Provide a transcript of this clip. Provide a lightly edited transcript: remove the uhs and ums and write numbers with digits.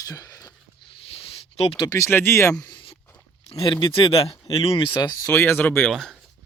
Тобто післядія гербіцида Елюміса своє зробила.